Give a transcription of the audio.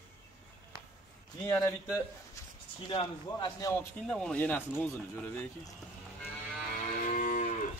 Keyin yana bitta kichkinamiz bor. Ashuni ham olib chiqingda, uni enasini o'zini, Jo'rabek aka.